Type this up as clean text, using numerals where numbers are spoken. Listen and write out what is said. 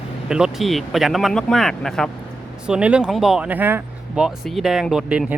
เป็นรถที่ประหยัดน้ำมันมากๆนะครับ ส่วนในเรื่องของเบาะนะฮะ เบาะสีแดงโดดเด่นเห็น